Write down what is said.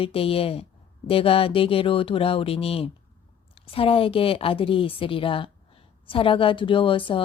때에 내가 네게로 돌아오리니 사라에게 아들이 있으리라. 사라가 두려워서.